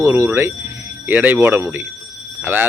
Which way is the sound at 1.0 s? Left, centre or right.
Right.